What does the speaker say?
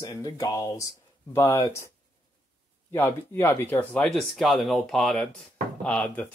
And the galls, but you gotta be careful. So I just got an old pot at the